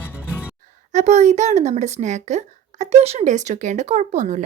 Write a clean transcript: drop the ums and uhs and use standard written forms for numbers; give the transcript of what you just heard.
അപ്പോൾ ഇതാണ് നമ്മുടെ സ്നാക്ക്. അത്യാവശ്യം ടേസ്റ്റൊക്കെ ഉണ്ട്, കുഴപ്പമൊന്നുമില്ല.